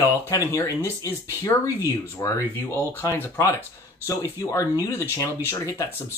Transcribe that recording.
Y'all, Kevin here, and this is PureReviews, where I review all kinds of products. So if you are new to the channel, be sure to hit that